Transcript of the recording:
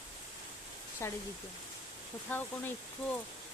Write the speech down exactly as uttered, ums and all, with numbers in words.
চারিদিকে, কোথাও কোনো একটুও।